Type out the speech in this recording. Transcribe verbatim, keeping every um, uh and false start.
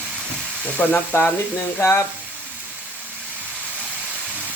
แล้วก็น้ำตาลนิดนึงครับ